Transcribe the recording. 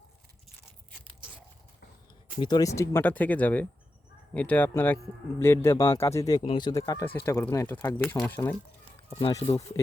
ভিতরে স্টিগমাটা থেকে যাবে, এটা আপনারা ব্লেড দিয়ে বা কাঁচি দিয়ে কোনো কিছুতে কাটার চেষ্টা করবেন না, এটা থাকবেই, সমস্যা নাই। আপনারা শুধু।